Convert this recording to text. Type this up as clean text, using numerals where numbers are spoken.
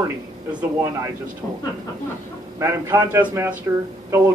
As the one I just told you. Madam Contest Master, fellow